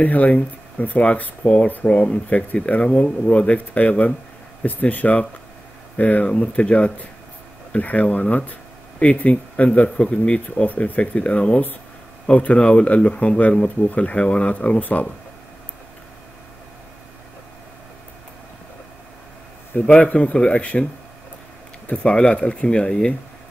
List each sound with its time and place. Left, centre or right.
0.0 s speech: left
20.0 s speech: left
21.8 s speech: left